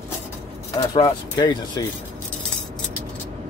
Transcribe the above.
That's right, some Cajun seasoning.